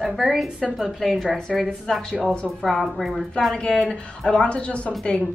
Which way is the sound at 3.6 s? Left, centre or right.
Centre.